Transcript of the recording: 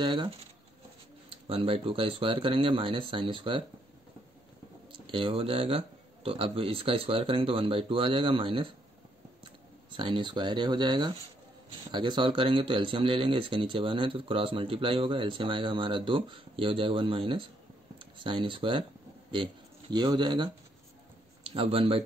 जाएगा, 1/2 का स्क्वायर करेंगे minus sine square ए हो जाएगा। तो अब इसका स्क्वायर करेंगे तो 1/2 आ जाएगा minus sine square ए हो जाएगा। आगे सॉल्व करेंगे तो एलसीएम ले लेंगे, इसके नीचे 1 है तो क्रॉस मल्टीप्लाई होगा, एलसीएम आएगा हमारा 2, ये हो जाएगा 1 minus sine square ए, ये हो जाएगा। अब 1/2।